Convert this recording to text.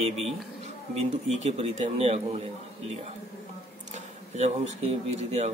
AB बिंदु ई के परिधि हमने आघूर्ण लिया। जब हम इसके परिधि।